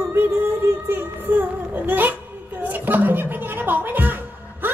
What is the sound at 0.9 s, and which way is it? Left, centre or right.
Music, right.